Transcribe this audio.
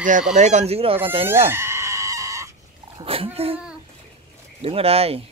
Giờ có đây còn giữ rồi, còn cháy nữa. Đứng ở đây.